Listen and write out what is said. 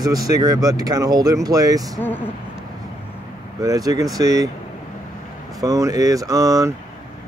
Of a cigarette butt to kind of hold it in place. But as you can see, the phone is on.